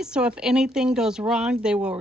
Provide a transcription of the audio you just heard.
So if anything goes wrong, they will